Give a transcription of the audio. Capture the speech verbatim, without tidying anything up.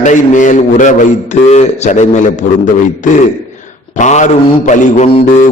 மேல் உற வைத்து, சடை மேலே பொருந்த வைத்து, பாரும் பலி கொண்டு.